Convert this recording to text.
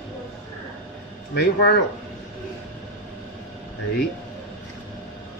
梅花肉，哎。